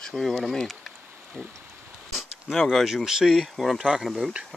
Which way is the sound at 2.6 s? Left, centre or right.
Centre.